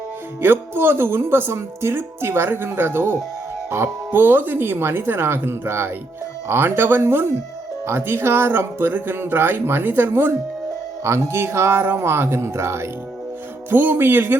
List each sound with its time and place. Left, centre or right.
0.4 s speech: right
13.7 s speech: right